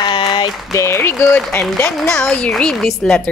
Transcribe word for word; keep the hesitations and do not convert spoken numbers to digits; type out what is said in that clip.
Very good. And then now you read this letter.